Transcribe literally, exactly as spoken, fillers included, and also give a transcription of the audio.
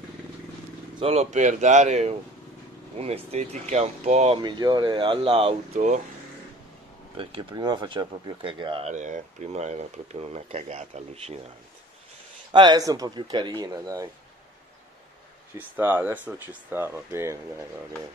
Solo per dare un'estetica un po' migliore all'auto, perché prima faceva proprio cagare, eh? Prima era proprio una cagata allucinante. Adesso è un po' più carina, dai. Ci sta, adesso ci sta, va bene, dai, va bene.